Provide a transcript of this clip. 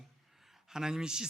하나님이.